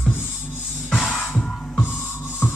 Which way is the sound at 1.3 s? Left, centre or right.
Centre.